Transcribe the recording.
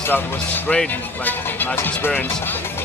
Stuff. It was great, like nice experience.